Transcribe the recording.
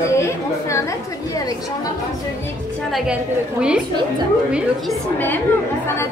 On fait un atelier avec Jean-Marc Fuselier qui tient la galerie Le 48. Oui. Donc ici même, on fait un